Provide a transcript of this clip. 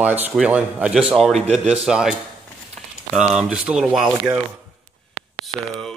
Why it's squealing. I just already did this side just a little while ago. So